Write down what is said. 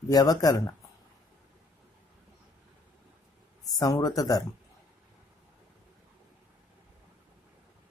వ్యవకలన సంవృత ధర్మం.